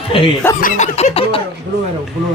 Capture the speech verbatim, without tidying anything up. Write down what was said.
Blower.